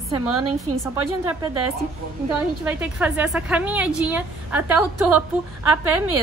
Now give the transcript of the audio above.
Semana, enfim, só pode entrar pedestre, então a gente vai ter que fazer essa caminhadinha até o topo a pé mesmo.